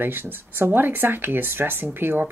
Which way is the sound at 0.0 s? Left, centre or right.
Right.